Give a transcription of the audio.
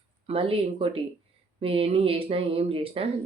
మళ్ళీ ఇంకోటి, మీరు ఎన్ని చేసినా ఏం చేసినా.